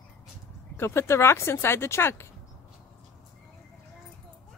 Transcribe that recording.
Go put the rocks inside the truck.